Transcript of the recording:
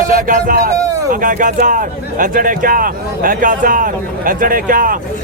1000, 1000, 1000 টাকা, 1000, 1000 টাকা।